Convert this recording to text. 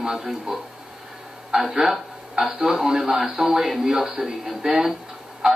My dream book. I dreamt I stood on a line somewhere in New York City, and then I